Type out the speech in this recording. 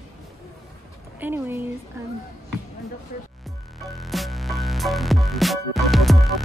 Anyways,